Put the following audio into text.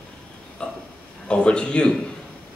Over to you.